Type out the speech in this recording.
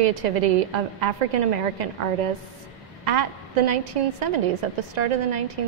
Creativity of African American artists at the 1970s, at the start of the